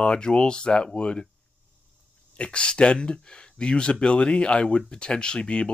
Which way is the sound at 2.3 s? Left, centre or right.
Left.